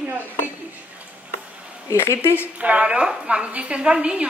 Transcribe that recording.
No, hijitis. ¿Hijitis? Claro, mamitis tendrá el niño.